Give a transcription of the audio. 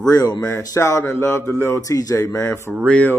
Real, man. Shout out and love to Lil Tjay, man. For real.